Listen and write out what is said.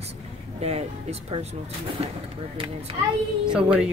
That is personal to me, like represents me. So what do you